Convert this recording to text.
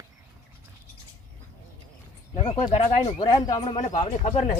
નકર કોઈ ગરાગ આવીને ઉભો રહે ને તો હમણાં મને ભાવની ખબર નહીં.